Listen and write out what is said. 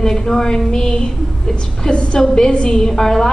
Ignoring me. It's because it's so busy. Our lives.